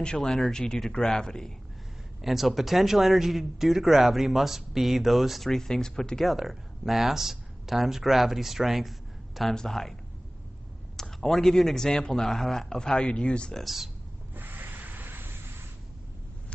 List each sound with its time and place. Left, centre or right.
0.0 s speech: centre
2.2 s speech: centre
5.5 s speech: centre
6.3 s speech: centre
11.0 s speech: centre
13.6 s speech: centre
14.3 s rub: right